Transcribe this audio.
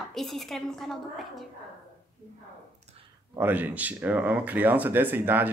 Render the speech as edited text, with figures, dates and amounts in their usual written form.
E se inscreve no canal do Peter. Olha, gente, é uma criança dessa idade.